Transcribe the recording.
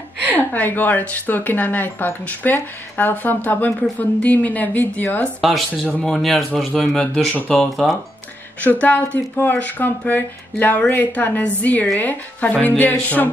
Ai gore qështu kena nejt pak në shpi, edhe tham ta bëjmë përfundimin e videos. Tash si gjithmonë, njerëz, vazhdojmë me dy shoutouta. Shoutout i parë shkon për Laureta Neziri. Faleminderit shumë.